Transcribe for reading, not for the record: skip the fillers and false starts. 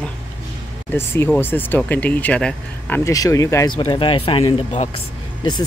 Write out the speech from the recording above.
The seahorses talking to each other. I'm just showing you guys whatever I find in the box. This is